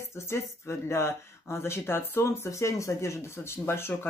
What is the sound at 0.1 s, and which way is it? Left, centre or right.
Speech, left.